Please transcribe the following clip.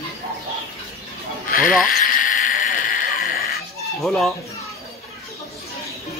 Hola. Hola.